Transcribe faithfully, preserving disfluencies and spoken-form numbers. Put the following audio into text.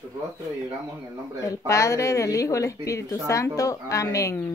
Su rostro y llegamos en el nombre del Padre, del Hijo, del Espíritu Santo. Amén.